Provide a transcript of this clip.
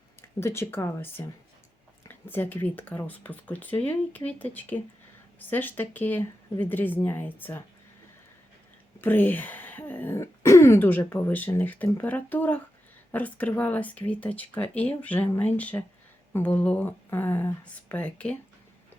Дочекалася ця квітка розпуску цієї квіточки, все ж таки відрізняється при дуже повишених температурах розкривалась квіточка і вже менше було спеки.